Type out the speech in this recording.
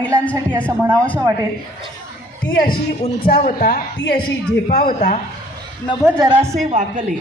महिलांसाठी असं म्हणावंसं वाटेल, ती अशी उंचावता, ती अशी झेपावता, नभ जरासे वाकले.